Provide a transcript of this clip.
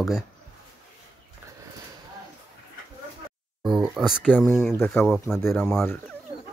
তো আজকে আমি দেখাবো আপনাদের আমার।